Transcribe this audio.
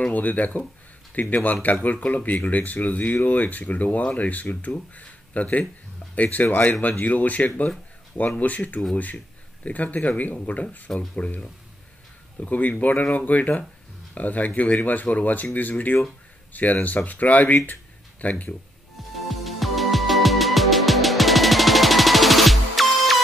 মধ্যে দেখো তিনটে মান ক্যালকুলেট করলাম, p equal to x equal 0, x equal to 1 R x equal 2। তাতে এক্সের আয়ের মান 0 বসে একবার, 1 বসে, 2 বসে। তো এখান থেকে আমি অঙ্কটা সলভ করে নিলাম। তো খুব ইম্পর্ট্যান্ট অঙ্ক এটা। Thank you very much for watching this video. Share and subscribe it. Thank you.